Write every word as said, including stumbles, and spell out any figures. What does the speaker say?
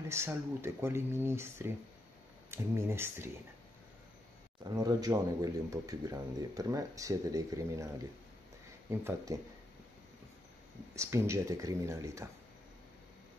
Salute, quali ministri e minestrine? Hanno ragione quelli un po' più grandi, per me siete dei criminali. Infatti spingete criminalità.